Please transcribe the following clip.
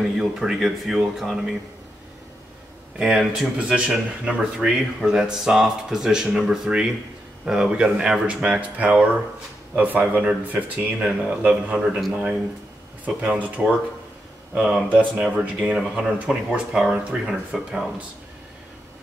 To yield pretty good fuel economy. And tune position number 3, or that soft position number 3, we got an average max power of 515 and 1109 foot-pounds of torque. That's an average gain of 120 horsepower and 300 foot-pounds.